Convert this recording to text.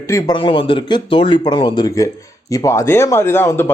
வெற்றி படங்களும் வந்திருக்கு, தோல்வி படங்களும் வந்திருக்கு. இப்போ அதே மாதிரி தான் வந்து.